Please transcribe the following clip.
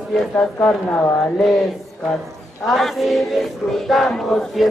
Fiestas carnavalescas, así disfrutamos.